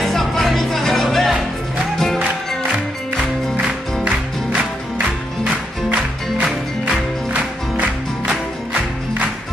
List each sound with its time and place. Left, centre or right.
0.0 s music: centre
3.5 s music: right
7.7 s music: right